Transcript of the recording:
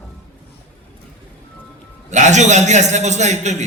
राजीव गांधी असल्यापासून ऐकतोय मी.